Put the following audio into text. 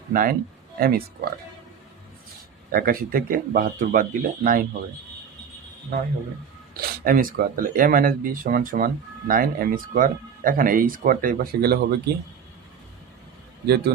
Nine M square. 81 থেকে 72 বাদ দিলে 9 হবে, 9 হবে এম স্কোয়ার। তাহলে এ মাইনাস বি সমান সমান nine M square. এখানে এই স্কোয়ারটা এই পাশে গেলে হবে কি, যেহেতু।